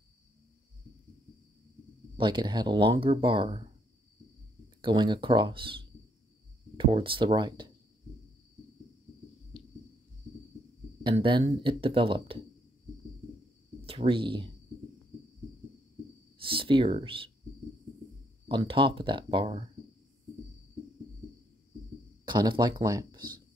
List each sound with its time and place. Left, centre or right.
2.1 s speech: centre
4.8 s speech: centre
11.1 s speech: centre
13.8 s speech: centre
16.3 s speech: centre
18.5 s speech: centre
22.2 s speech: centre